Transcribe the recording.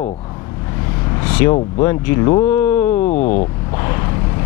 Seu bando de louco.